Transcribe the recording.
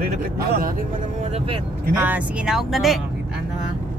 Ah, sige, naog na de. Ano?